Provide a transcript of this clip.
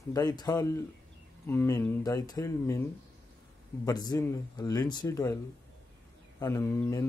Diethylamine, virgin linseed oil and.